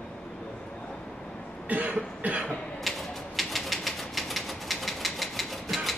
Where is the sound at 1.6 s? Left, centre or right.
Right.